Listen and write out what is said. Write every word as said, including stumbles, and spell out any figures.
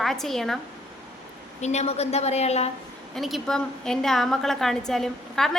ചെയ്യണം. പിന്നെ നമുക്ക് എന്താ പറയുക, എനിക്കിപ്പം എന്റെ ആമക്കളെ കാണിച്ചാലും കാരണം.